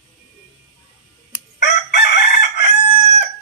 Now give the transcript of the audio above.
(no speech)